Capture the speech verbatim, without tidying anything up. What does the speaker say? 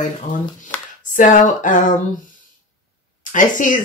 On. So um, I see.